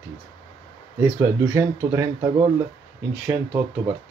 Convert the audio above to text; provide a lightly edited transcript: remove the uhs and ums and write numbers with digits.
Scusate, 230 gol in 108 partite.